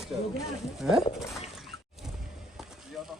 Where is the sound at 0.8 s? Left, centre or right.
Centre.